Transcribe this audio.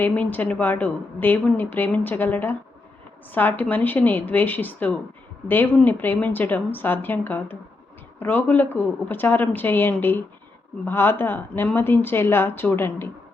ప్రేమించని వాడు దేవుణ్ణి ప్రేమించగలడా? సాటి మనిషిని ద్వేషిస్తూ దేవుణ్ణి ప్రేమించడం సాధ్యం కాదు. రోగులకు ఉపచారం చేయండి, బాధ నెమ్మదించేలా చూడండి.